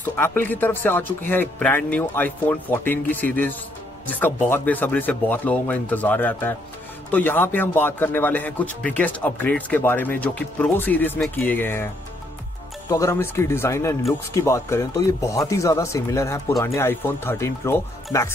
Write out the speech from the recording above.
तो एप्पल की तरफ से आ चुकी है एक brand new iPhone 14 की सीरीज, जिसका बहुत बेसब्री से बहुत लोगों का इंतजार रहता है। तो यहाँ पे हम बात करने वाले हैं कुछ बिगेस्ट अपग्रेड्स के बारे में जो कि प्रो सीरीज में किए गए हैं। तो अगर हम इसकी design and looks की बात करें तो ये बहुत ही ज्यादा सिमिलर है पुराने iPhone 13 Pro Max।